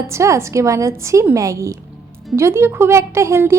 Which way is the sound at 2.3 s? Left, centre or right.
Right.